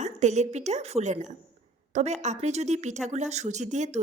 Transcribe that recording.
তেলের পিঠা ফুলে না। তবে আপনি যদি পিঠাগুলা সুজি দিয়ে